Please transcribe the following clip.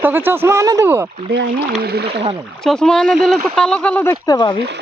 তোকে চশমা এনে দেবো? দে, এনে দিলে তো ভালো। চশমা এনে দিলে তো কালো কালো দেখতে পাবি।